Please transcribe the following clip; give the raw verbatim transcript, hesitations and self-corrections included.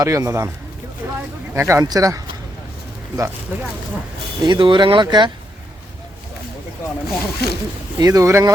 മാറി വന്നതാണ്. ഞാൻ കാണിച്ചുതരാം. എന്താ ഈ ദൂരങ്ങളൊക്കെ, ഈ ദൂരങ്ങൾ.